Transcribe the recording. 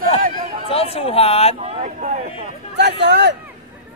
周楚涵，战神。